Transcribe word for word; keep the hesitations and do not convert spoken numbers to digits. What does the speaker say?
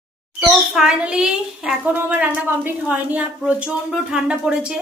তো ফাইনালি এখনও আমার রান্না কমপ্লিট হয়নি, আর প্রচণ্ড ঠান্ডা পড়েছে।